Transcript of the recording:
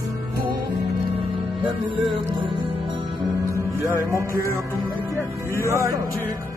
Mel ni lépp yaay mokkeetu yaay.